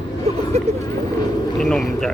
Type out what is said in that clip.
พี่หนุ่มจะ